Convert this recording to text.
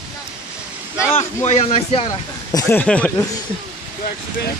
Ах, моя носяра. Так, сюда.